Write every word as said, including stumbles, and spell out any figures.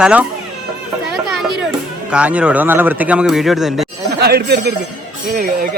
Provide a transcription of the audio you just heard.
Hello, Kanhirode. Kanhirode. നല്ല വൃത്തിക്ക് നമുക്ക് വീഡിയോ എടുത്തിട്ടുണ്ട്.